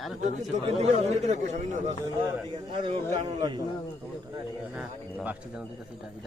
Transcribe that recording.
বাসটা যেন দিতেছে এটা।